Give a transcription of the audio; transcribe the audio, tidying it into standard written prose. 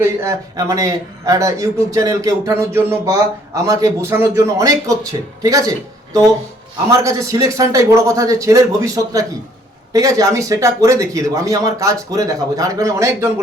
মানে একটা ইউটিউব চ্যানেলকে উঠানোর জন্য বা আমাকে বসানোর জন্য অনেক করছে, ঠিক আছে? তো আমার কাছে সিলেকশানটাই বড় কথা, যে ছেলের ভবিষ্যৎটা কি, ঠিক আছে? আমি সেটা করে দেখিয়ে দেবো, আমি আমার কাজ করে দেখাবো। ঝাড়গ্রামে অনেকজন।